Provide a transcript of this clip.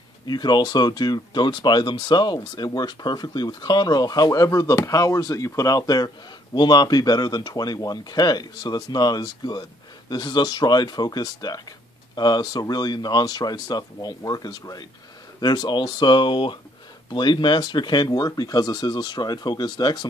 You could also do Dotes by themselves. It works perfectly with Conroe. However, the powers that you put out there will not be better than 21k, so that's not as good. This is a stride-focused deck, so really non-stride stuff won't work as great. There's also Blade Master can work because this is a stride-focused deck.